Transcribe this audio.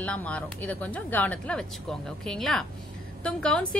மாறும். இதை கொஞ்சம் கவனத்துல வச்சுக்கோங்க, ஓகேங்களா? தும் கவுன்சி.